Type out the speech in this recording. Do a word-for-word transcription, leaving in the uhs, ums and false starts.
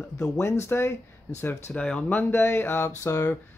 The Wednesday instead of today on Monday. Uh, so.